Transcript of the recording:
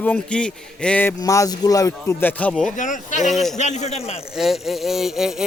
এবং কি মাছগুলা একটু দেখাবো।